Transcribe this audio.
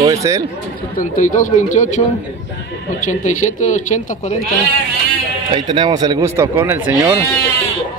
Es el 72 28 87 80 40. Ahí tenemos el gusto con el señor.